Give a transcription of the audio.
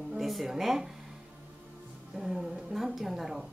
ですよね。なんて言うんだろう。